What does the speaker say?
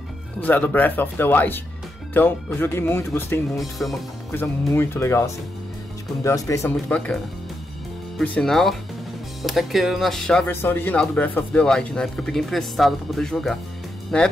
O Zelda Breath of the Wild. Então, eu joguei muito, gostei muito, foi uma coisa muito legal, assim. Tipo, me deu uma experiência muito bacana. Por sinal, tô até querendo achar a versão original do Breath of the Wild, na época eu peguei emprestado pra poder jogar. Na época